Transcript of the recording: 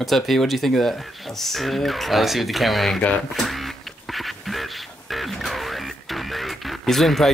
What's up, P? What'd you think of that? That's sick. Let's see what the camera ain't got. He's been practicing.